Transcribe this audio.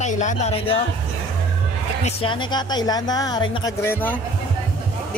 Thailand, aray di oh. Technician ka Thailand ah, aray naka-green oh.